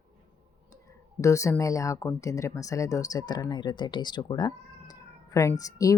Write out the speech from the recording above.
ದೋಸೆ ಮೇಲೆ ಹಾಕ್ಕೊಂಡು ತಿಂದರೆ ಮಸಾಲೆ ದೋಸೆ ಥರನೇ ಇರುತ್ತೆ ಟೇಸ್ಟು ಕೂಡ. ಫ್ರೆಂಡ್ಸ್, ಈ